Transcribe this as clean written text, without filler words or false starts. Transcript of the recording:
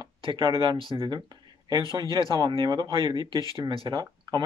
Tekrar eder misin dedim. En son yine tam anlayamadım. Hayır deyip geçtim mesela. Ama